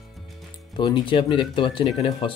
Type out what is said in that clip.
তো নিচে আপনি দেখতে পাচ্ছেন এখানে।